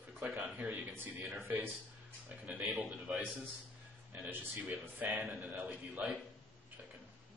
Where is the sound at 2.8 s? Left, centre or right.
Centre.